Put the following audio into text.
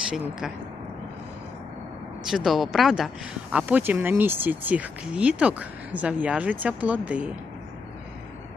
Вишенька. Чудово, правда? А потім на місці цих квіток зав'яжуться плоди.